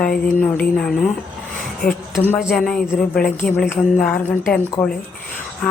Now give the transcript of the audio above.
ಇದ್ದೀನಿ ನೋಡಿ ನಾನು. ಎಷ್ಟು ತುಂಬ ಜನ ಇದ್ದರು ಬೆಳಗ್ಗೆ ಬೆಳಗ್ಗೆ ಒಂದು 6 ಗಂಟೆ ಅಂದ್ಕೊಳ್ಳಿ.